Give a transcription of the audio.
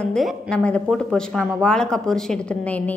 வந்து நம்ம இதை போட்டு பொரிச்சுக்கலாம். நம்ம வாழைக்காய் பொரிச்சு எடுத்திருந்த எண்ணெய்.